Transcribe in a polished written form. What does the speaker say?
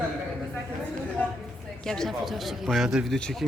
Gel bir tane fotoğraf çekelim. Bayağıdır video çekeyim.